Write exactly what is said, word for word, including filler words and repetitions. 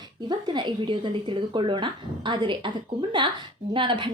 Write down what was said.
ಇವತ್ತಿನ ಈ ವಿಡಿಯೋದಲ್ಲಿ ತಿಳಿದುಕೊಳ್ಳೋಣ. ಆದರೆ ಅದಕ್ಕೂ ಮುನ್ನ ಜ್ಞಾನ.